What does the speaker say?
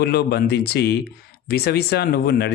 బంధించి విసవిస నువ్వు.